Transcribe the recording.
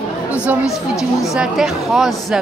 Os homens podiam usar até rosa.